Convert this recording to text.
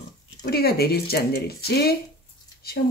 뿌리가 내릴지 안 내릴지 시험.